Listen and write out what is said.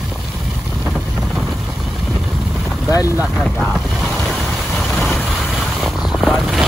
Bella cagata.